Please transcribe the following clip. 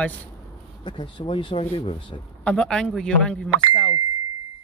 Okay, so why are you so angry with us then? I'm not angry, you're angry with myself.